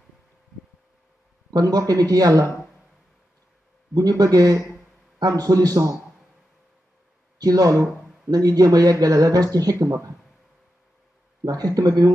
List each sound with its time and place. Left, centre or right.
1.5 s speech: right
3.9 s a man's voice: right
7.3 s speech: right
11.4 s speech: right